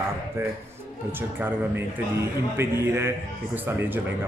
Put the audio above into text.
Arte per cercare ovviamente di impedire che questa legge venga.